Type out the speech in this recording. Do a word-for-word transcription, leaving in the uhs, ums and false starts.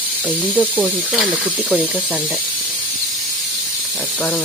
இப்போ இந்த கோழிக்கும் அந்த குட்டி கோழிக்கும் சண்டை. அது பாருங்கள்.